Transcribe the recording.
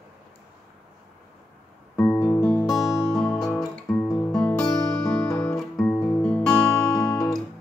(no speech)